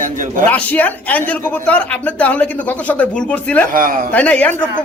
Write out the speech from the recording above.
Russian Angel কবুতর। আপনি তাহলে কিন্তু গত সপ্তাহে ভুল করছিলেন, তাই না? অ্যান্ড্রপ।